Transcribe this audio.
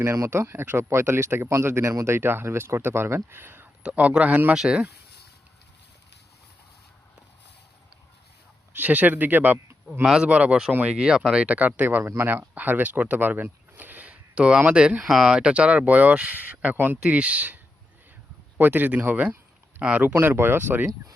দিনের মতো, 145 থেকে 50 দিনের মধ্যে এটা হারভেস্ট করতে পারবেন। তো অগ্রহায়ণ মাসের শেষের দিকে বা মাঝ বরাবর সময় গিয়ে আপনারা এটা কাটতে পারবেন, মানে হারভেস্ট করতে পারবেন। তো আমাদের এটা চারার বয়স এখন 30-35 দিন হবে, রোপণের বয়স সরি।